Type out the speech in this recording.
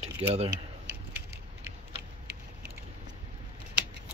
Together.